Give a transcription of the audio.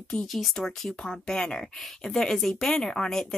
Digistore coupon banner. If there is a banner on it, then